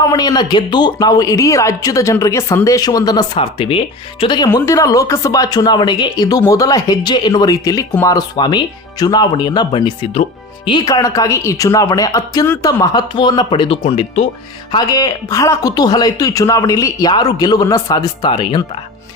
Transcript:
ಚುನಾವಣೆಯನ್ನ ಗೆದ್ದು ನಾವು ಇಡೀ ರಾಜ್ಯದ ಜನರಿಗೆ ಸಂದೇಶವೊಂದನ್ನು ಸಾರ್ತೀವಿ, ಜೊತೆಗೆ ಮುಂದಿನ ಲೋಕಸಭಾ ಚುನಾವಣೆಗೆ ಇದು ಮೊದಲ ಹೆಜ್ಜೆ ಎನ್ನುವ ರೀತಿಯಲ್ಲಿ ಕುಮಾರಸ್ವಾಮಿ ಚುನಾವಣೆಯನ್ನ ಬಣ್ಣಿಸಿದ್ರು. ಈ ಕಾರಣಕ್ಕಾಗಿ ಈ ಚುನಾವಣೆ ಅತ್ಯಂತ ಮಹತ್ವವನ್ನು ಪಡೆದುಕೊಂಡಿತ್ತು. ಹಾಗೆ ಬಹಳ ಕುತೂಹಲ ಇತ್ತು, ಈ ಚುನಾವಣೆಯಲ್ಲಿ ಯಾರು ಗೆಲುವನ್ನ ಸಾಧಿಸ್ತಾರೆ ಅಂತ.